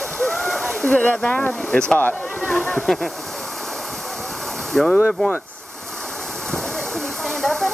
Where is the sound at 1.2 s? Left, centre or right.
Left.